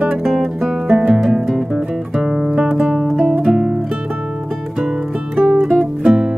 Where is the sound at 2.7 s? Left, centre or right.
Centre.